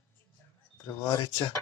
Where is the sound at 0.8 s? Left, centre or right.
Left.